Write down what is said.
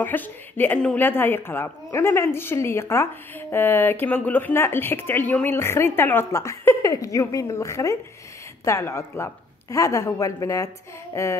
تروحش لأنه ولادها يقرا. أنا ما عنديش اللي يقرا، كيما نقولوا حنا لحقت على اليومين الآخرين تاع العطلة. اليومين الآخرين تاع العطلة. هذا هو البنات.